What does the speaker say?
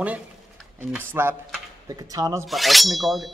And you slap the katanas by Ultimate Guard.